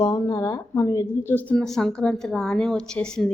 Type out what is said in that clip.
బాగున్నారా? మనం ఎదురు చూస్తున్న సంక్రాంతి రానే వచ్చేసింది.